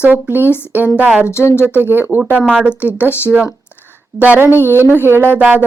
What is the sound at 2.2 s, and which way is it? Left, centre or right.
Speech, centre.